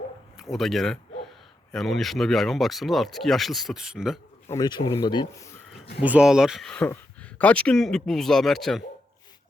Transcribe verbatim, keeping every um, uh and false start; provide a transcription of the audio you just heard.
O da gene yani on yaşında bir hayvan, baksanız artık yaşlı statüsünde. Ama hiç umurumda değil. Buzağlar. Kaç günlük bu buzağı Mertcan?